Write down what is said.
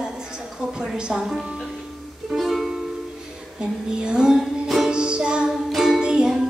This is a Cole Porter song. When the only sound of the